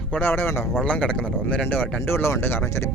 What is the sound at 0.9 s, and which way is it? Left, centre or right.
Speech, centre.